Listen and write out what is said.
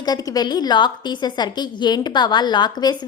గదికి వెళ్ళి లాక్ తీసేసరికి, ఏంటి బావా లాక్ వేసి